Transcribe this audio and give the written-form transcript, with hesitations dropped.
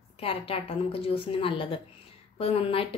ക്യാരറ്റാട്ടോ നമുക്ക് ജ്യൂസിന് നല്ലത്. അപ്പോൾ ഇത് നന്നായിട്ട്